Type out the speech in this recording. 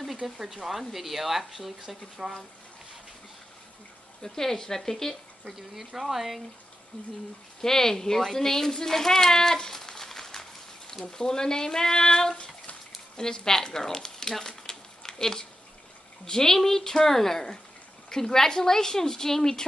It'd be good for a drawing video, actually, because I could draw. Okay, should I pick it? We're doing a drawing. Okay, here's the names in the hat. And I'm pulling the name out. And it's Batgirl. No. It's Jamie Turner. Congratulations, Jamie Turner.